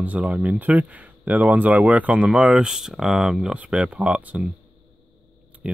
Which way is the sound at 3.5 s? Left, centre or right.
Right.